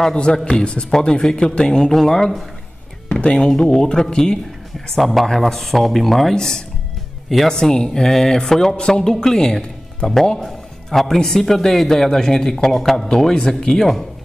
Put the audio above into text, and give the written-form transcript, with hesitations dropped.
Aqui, vocês podem ver que eu tenho um de um lado, tem um do outro aqui. Essa barra ela sobe mais. E assim, foi a opção do cliente, tá bom? A princípio eu dei a ideia da gente colocar dois aqui, ó.